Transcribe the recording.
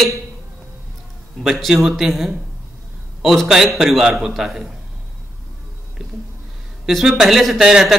बच्चे होते हैं और उसका एक परिवार होता है, ठीक है। इसमें पहले से तय रहता है।